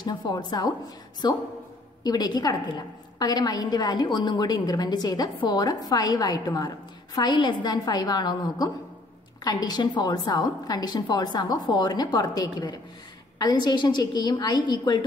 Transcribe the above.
False ആവും. So ഇവിടേക്ക് കടക്കില്ല. പകരം ഐന്റെ വാല്യൂ ഒന്നും കൂടി ഇൻക്രിമെന്റ് ചെയ്ത് 4 5 ആയിട്ട് മാറും. 5 ലെസ് ദാൻ 5 ആണോ നോക്കും. കണ്ടീഷൻ ഫോൾസ് ആവും. കണ്ടീഷൻ ഫോൾസ് ആകുമ്പോൾ 4-ന് പുറത്തേക്ക് വരും. അതിനുശേഷം ചെക്ക് ചെയ്യും, I equal to.